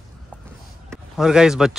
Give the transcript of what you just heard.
और गाइस बच्चों।